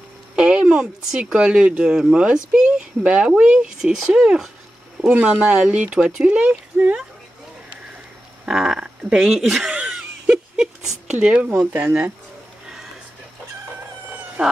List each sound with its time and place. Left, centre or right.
0.4 s speech: centre
8.5 s speech: centre; by 12.1 s right
14.4 s speech: centre